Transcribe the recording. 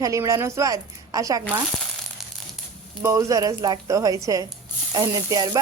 લીમડાનો સ્વાદ આ શાકમાં બહુ સરસ લાગતો હોય છે. અને ત્યારબાદ.